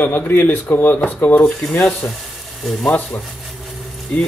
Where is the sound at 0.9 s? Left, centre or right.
Left.